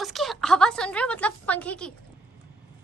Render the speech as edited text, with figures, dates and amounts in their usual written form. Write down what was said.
उसकी हवा सुन रहे हो, मतलब पंखे की।